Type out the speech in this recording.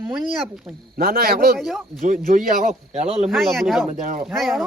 હું નહીં આપું કોઈ. ના ના, હેડો જોઈએ, આવો હેડો, લંબુ લંબુ તમે ત્યાં હેડો. હા.